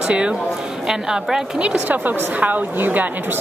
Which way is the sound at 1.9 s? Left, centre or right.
Right.